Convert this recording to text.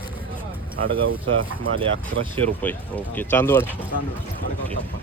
आडगावचा माल आहे, 1100 रुपये. ओके, चांदवड. ओके.